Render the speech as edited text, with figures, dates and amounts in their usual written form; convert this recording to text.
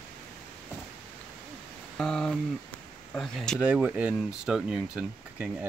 Okay. Today we're in Stoke Newington cooking